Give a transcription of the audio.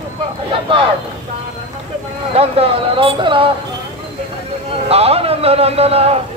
Ayyappa Nandana Nandana Ananda Nandana.